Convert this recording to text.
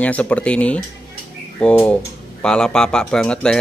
Seperti ini. Oh, pala papak banget.